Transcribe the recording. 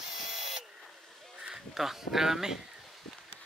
Toma, grábame.